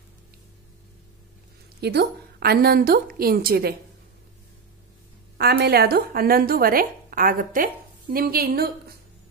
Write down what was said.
ಇದು 11 ಇಂಚಿದೆ. ಆಮೇಲೆ ಅದು 11.5 ಆಗುತ್ತೆ. ನಿಮಗೆ ಇನ್ನೂ.